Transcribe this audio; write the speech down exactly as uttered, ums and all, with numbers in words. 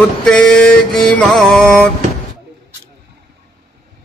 कुत्ते की मौत।